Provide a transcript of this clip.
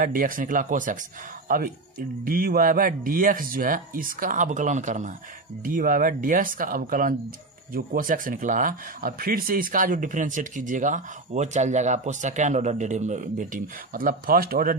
Dx निकला cos x. अब dy by dx जो है इसका अवकलन करना है, dy by dx का अवकलन जो कोस एक्स निकला है, अब फिर से इसका जो डिफ्रेंशिएट कीजिएगा वो चल जाएगा आपको second order derivative, मतलब फर्स्ट ऑर्डर।